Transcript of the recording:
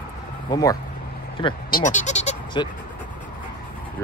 One more. Come here. One more. Sit.